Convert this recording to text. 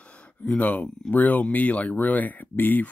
You know, real meat, like real beef.